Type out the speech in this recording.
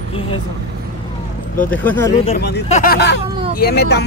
¿Qué es eso? Los dejó en la luz, hermanito. Y M.